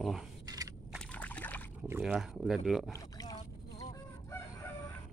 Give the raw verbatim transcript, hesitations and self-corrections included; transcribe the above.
Oh. Alhamdulillah, udah dulu.